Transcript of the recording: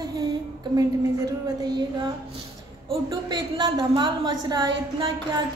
हैं, कमेंट में ज़रूर बताइएगा। यूट्यूब पे इतना धमाल मच रहा है, इतना क्या।